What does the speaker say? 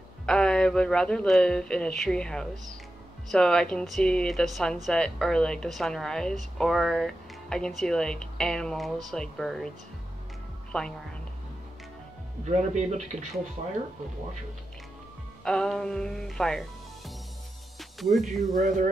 I would rather live in a tree house so I can see the sunset or like the sunrise, or I can see like animals like birds flying around. Would you rather be able to control fire or water? Fire. Would you rather